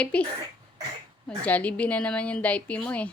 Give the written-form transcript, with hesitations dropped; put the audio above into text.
Diaper. Oh, Jollibee na naman yung diaper mo eh.